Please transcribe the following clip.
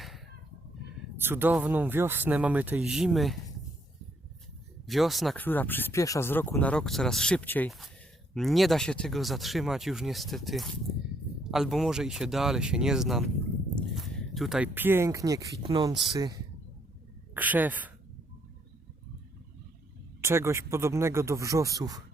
Cudowną wiosnę mamy tej zimy. Wiosna, która przyspiesza z roku na rok coraz szybciej. Nie da się tego zatrzymać już niestety. Albo może i się da, ale się nie znam. Tutaj pięknie kwitnący krzew czegoś podobnego do wrzosów.